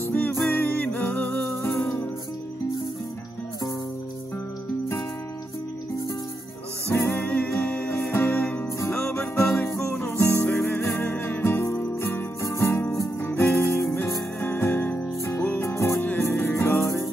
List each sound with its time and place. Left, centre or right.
0.0 s music: left
1.5 s music: left
6.9 s music: left
7.2 s music: left
8.1 s music: left
10.7 s music: left
12.4 s music: left
13.4 s music: left
15.6 s music: left
16.0 s music: left